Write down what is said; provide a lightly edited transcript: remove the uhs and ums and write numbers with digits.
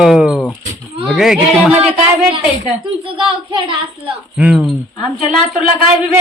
हो बघ हे किती खेड्यामध्ये काय भेटतंय इथं? तुमचं गाव खेडा असलं. आमच्या लातूरला काय बी.